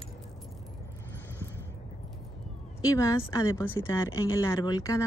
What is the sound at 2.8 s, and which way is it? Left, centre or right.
Speech, centre.